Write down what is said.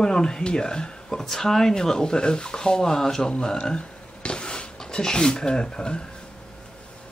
Going on here, I've got a tiny little bit of collage on there, tissue paper.